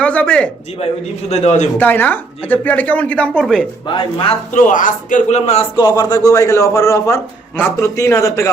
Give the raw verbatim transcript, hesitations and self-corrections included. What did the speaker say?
দেওয়া যাবে? জি ভাই, ওই ডিম শুধু দেওয়া যাবে। তাই না? আচ্ছা, পেয়ারটা কেমন কি দাম পড়বে? ভাই মাত্র আজকের বললাম না, আজকে অফার থাকবে ভাই, খালি অফারের অফার, মাত্র তিন হাজার টাকা।